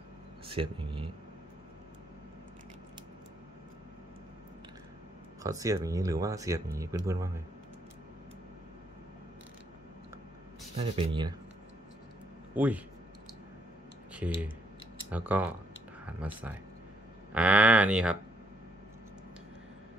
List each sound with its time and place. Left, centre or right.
0.5 s speech: centre
5.4 s speech: centre
10.8 s speech: centre
12.5 s speech: centre
15.0 s speech: centre